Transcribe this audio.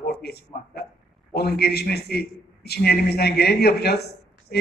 Ortaya çıkmakta. Onun gelişmesi için elimizden geleni yapacağız.